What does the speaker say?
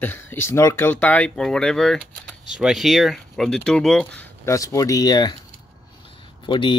Snorkel type or whatever. It's right here from the turbo. That's for the